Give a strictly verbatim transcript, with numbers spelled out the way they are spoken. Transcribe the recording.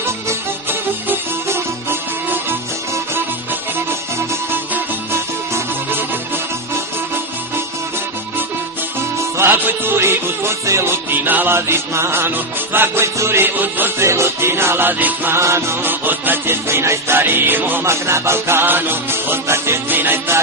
Svakoj curi u svom selu ti nalaziš manu, svakoj curi u svom selu ti nalaziš manu, ostaćeš mi najstariji momak na Balkanu, ostaćeš mi najstariji.